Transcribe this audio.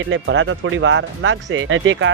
એટલે ભરાતા થોડી વાર લાગશે અને તે કાર્ડ.